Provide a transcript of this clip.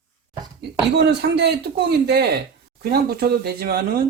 이거는 상대의 뚜껑인데 그냥 붙여도 되지만은.